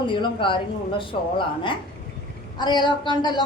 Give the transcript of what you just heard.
നീളം കാര്യങ്ങളുള്ള ഷോളാണ്. അറിയാലോ, കണ്ടല്ലോ.